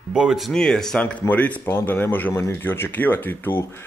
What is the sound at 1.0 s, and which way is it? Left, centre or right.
Speech, left.